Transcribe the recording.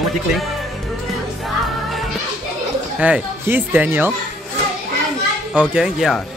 Tickling. Hey, he's Daniel. Okay, yeah.